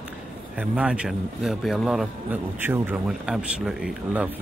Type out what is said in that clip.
Imagine there'll be a lot of little children would absolutely love